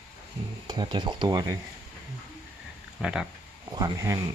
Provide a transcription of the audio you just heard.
แทบจะทุกตัวเลย ระดับความแห้ง